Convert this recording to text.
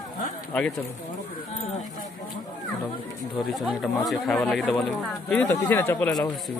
ଆଗେ ଚାଲ। ଏଟା ଧରିଛନ୍, ଏଟା ମାଛକେ ଖାଇବାର୍ ଲାଗି ଦେବାର୍ ଲାଗି। କିଛି ତ କିଛି ନାଇଁ, ଚପଲ ଏଲାଉ ହେସି।